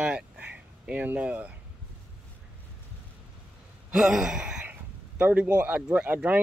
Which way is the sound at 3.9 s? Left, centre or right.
Centre.